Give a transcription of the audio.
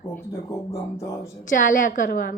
કોક ને કોક ગામ તો આવશે. ચાલ્યા કરવાનું.